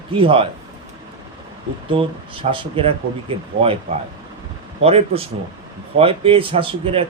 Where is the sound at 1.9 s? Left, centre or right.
Right.